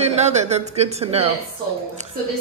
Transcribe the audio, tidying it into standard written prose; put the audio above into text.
Didn't know that. That's good to know. It's sold. So this.